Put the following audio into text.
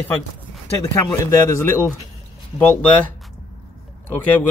If I take the camera in there, there's a little bolt there. Okay, we're